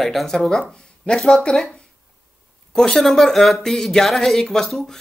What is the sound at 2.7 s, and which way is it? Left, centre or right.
Speech, centre.